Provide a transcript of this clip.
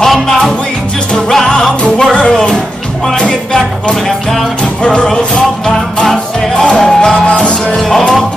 On my way just around the world. When I get back, I'm gonna have diamonds and pearls all by myself. All by myself. All.